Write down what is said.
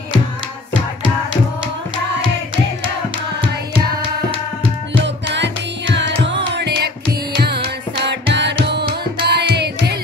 साडा रोंदा ए दिल माया। लोकां दियां रोण अखियां, साडा रोंदा ए दिल।